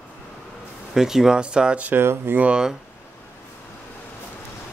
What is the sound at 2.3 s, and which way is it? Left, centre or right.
Speech, right.